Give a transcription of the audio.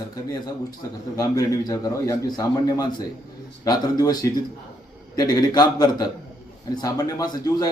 सरकारने याचा गोष्टीचा खरं तर गांभीर्याने विचार करावा. ही आमची सामान्य माणसं आहे, रात्रंदिवस शेतीत त्या ठिकाणी काम करतात आणि सामान्य माणसं जीव जायला.